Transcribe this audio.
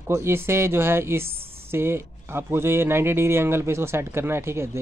आपको इसे जो है इससे आपको जो ये 90 डिग्री एंगल पे इसको सेट करना है, ठीक है।